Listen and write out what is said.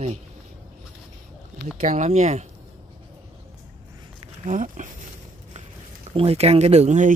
Này, hơi căng lắm nha. Đó. Cũng hơi căng, cái đường hơi.